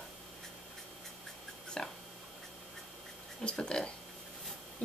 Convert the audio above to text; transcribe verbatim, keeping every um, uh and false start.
So, just put the